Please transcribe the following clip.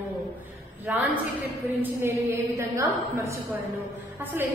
Ranchi trip గురించి నేను ఏ విధంగా మర్చిపోయాను అసలు.